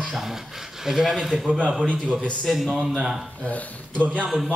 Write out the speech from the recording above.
È veramente un problema politico che se non troviamo il modo.